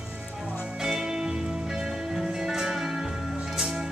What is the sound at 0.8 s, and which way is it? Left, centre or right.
Music, centre.